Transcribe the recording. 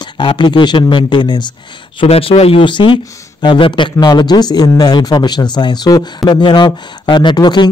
application maintenance. So that's why you see web technologies in information science. So networking.